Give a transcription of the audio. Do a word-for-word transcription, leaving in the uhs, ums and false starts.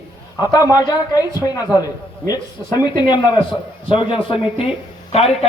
आता माझ्या काहीच होईना झाले. मी एक समिती नेमणार आहे, स- संयोजन समिती, कार्यकारी.